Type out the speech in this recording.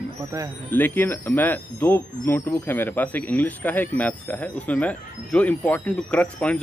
पता है। लेकिन मैं दो नोटबुक है मेरे पास, एक इंग्लिश का है, एक मैथ्स का है। उसमें मैं जो important crux point.